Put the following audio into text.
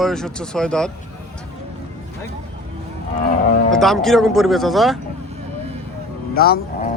বয়স হচ্ছে 6 দাঁত। দাম কিরকম পড়বে চাচা? দাম।